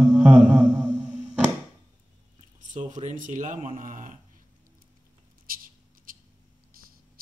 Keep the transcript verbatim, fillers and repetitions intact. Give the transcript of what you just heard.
So friends, ఇలా మన.